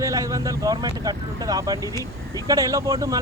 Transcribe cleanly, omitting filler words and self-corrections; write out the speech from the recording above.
500 government కట్టుకుంటుంది ఆ బండి ఇది. ఇక్కడ ఎల్లో బోర్డు.